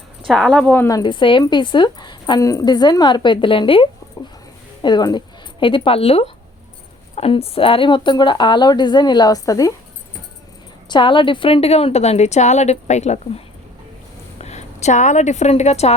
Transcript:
చాలా బాగుందండి. Same piece and design మారిపోద్దిలేండి. ఇదిగోండి, ఇది పళ్ళు. అండ్ శారీ మొత్తం కూడా all over design ఇలా వస్తుంది. చాలా డిఫరెంట్గా ఉంటుందండి. చాలా పైకి లాక్కు. చాలా డిఫరెంట్గా చాలా.